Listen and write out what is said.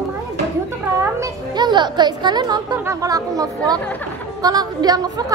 Lumayan buat YouTube rame. Ya nggak guys, kalian nonton kan kalau aku ngevlog. Kalau dia ngevlog.